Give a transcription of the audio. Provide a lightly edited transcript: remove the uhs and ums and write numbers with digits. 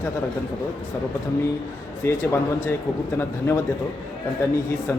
आता रक्तदान करतो. सर्वप्रथम मी CHA बांधवांचे खूप खूप त्यांना धन्यवाद देतो, कारण त्यांनी ही संधी.